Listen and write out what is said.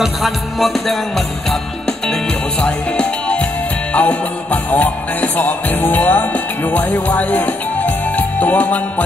คันมดแดงมันกัดในเหนียวใส เอามือปัดออกในศอกในหัวอยู่ไวๆตัวมัน